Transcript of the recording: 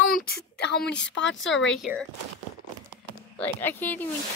Count how many spots are right here. Like, I can't even.